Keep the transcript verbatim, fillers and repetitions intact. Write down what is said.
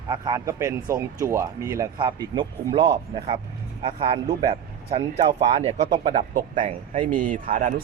อาคารก็เป็นทรงจั่วมีหลังคาปีกนกคลุมรอบนะครับ อาคารรูปแบบชั้นเจ้าฟ้าเนี่ยก็ต้องประดับตกแต่งให้มีฐานานุ